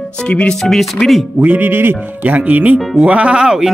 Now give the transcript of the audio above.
Skibidi skibidi skibidi. Wih, di. Yang ini, wow, ini.